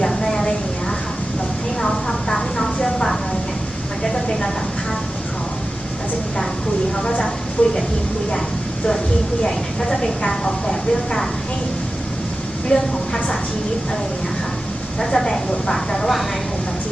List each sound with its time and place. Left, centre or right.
0.0 s a sound: centre
1.8 s vehicle: centre
6.9 s a sound: centre
7.6 s speech: left
9.4 s a woman's voice: centre
12.7 s a woman's voice: left
15.1 s a woman's voice: centre